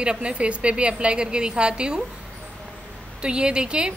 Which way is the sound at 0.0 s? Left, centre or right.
Centre.